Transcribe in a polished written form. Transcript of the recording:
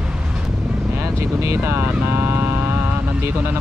Ayan si Donita na nandito na.